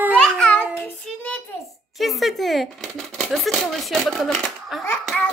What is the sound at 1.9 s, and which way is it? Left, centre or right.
Speech, centre.